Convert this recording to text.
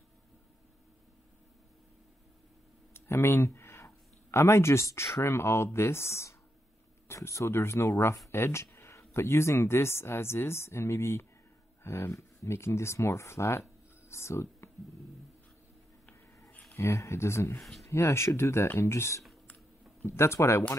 I mean, I might just trim all this so there's no rough edge, but using this as is and maybe making this more flat so yeah, it doesn't, yeah, I should do that and just, that's what I wanted.